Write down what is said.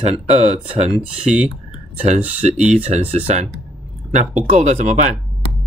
乘2乘7乘11乘13，那不够的怎么办？